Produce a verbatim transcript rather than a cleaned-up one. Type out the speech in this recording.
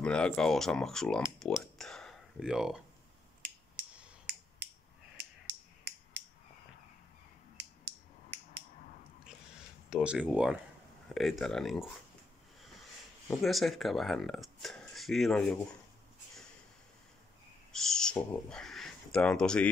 Aika osamaksulamppu, että joo. Tosi huono. Ei täällä niinku. No kyllä se ehkä vähän näyttää. Siinä on joku sohva. Tää on tosi.